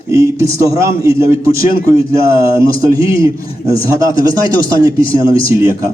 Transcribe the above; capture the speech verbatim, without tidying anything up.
І під сто грам, і для відпочинку, і для ностальгії згадати. Ви знаєте, остання пісня на весіллі яка?